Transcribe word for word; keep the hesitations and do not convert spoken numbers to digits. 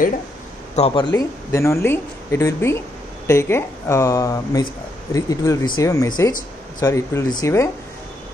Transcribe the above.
Properly, then only it will be take a uh, it will receive a message, sorry, it will receive a.